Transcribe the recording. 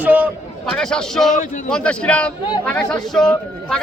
পাকা 750 গ্রাম, পাকা 700, পাকা।